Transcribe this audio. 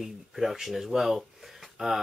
production as well.